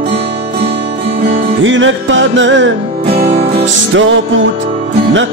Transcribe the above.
I nek padnem 100 put na.